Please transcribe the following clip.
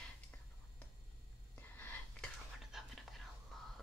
Cover one of them. Cover one of them, and I'm gonna look.